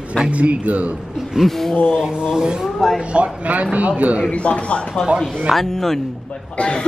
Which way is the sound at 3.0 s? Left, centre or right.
Right.